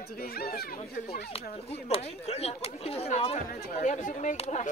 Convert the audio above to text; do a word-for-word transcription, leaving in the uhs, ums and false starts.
Drie, want jullie zijn met drie mee. Ja, die kunnen altijd mee terug. Die hebben ze ook meegebracht.